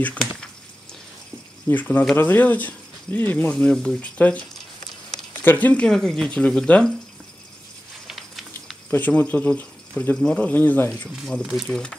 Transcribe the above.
Книжка. Книжку надо разрезать, и можно ее будет читать. С картинками, как дети любят, да? Почему-то тут про Деда Мороза, не знаю, что. Надо будет ее.